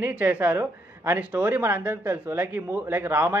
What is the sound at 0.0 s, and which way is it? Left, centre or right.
A woman's voice, right.